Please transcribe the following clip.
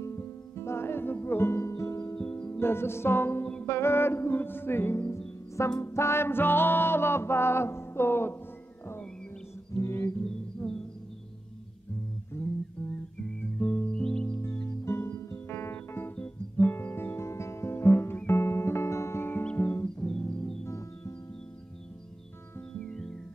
By the brook, there's a songbird who sings. Sometimes all of our thoughts are misgiven.